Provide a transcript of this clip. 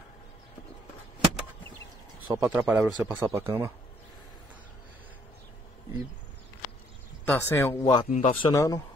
Só pra atrapalhar pra você passar pra cama. E tá sem o ar, não tá funcionando.